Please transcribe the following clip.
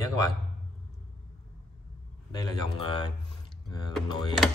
Nhé các bạn. Đây là dòng nồi.